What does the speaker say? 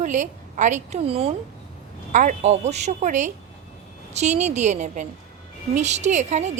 হলে আর একটু নুন আর অবশ্য করেই চিনি দিয়ে নেবেন। মিষ্টি এখানে।